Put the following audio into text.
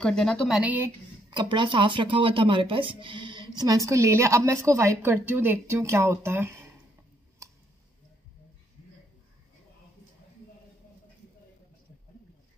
कर देना। तो मैंने ये कपड़ा साफ रखा हुआ था हमारे पास, तो मैं इसको ले लिया। अब मैं इसको वाइप करती हूँ, देखती हूँ क्या होता है।